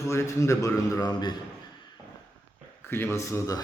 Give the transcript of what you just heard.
Tuvaletini de barındıran bir klimasını da.